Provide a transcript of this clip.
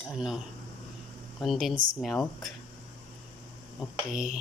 Ano, condensed milk. Okay.